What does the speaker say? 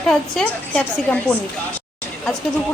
এটা হচ্ছে ক্যাপসিকাম পনির। আজকে দুপুর।